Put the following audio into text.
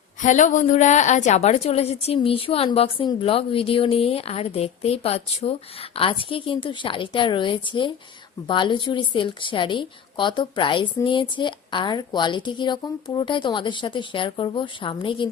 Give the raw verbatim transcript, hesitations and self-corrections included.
Hello বন্ধুরা, আজ আবারও চলে এসেছি মিশো unboxing blog video নিয়ে। আর দেখতেই পাচ্ছ, আজকে কিন্তু শাড়িটা রয়েছে বালুচুরি সিল্ক শাড়ি। কত প্রাইস নিয়েছে আর কোয়ালিটি কীরকম, পুরোটাই তোমাদের সাথে শেয়ার করব। সামনে কিন্তু।